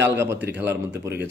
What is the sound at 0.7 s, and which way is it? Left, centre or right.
Speech, right.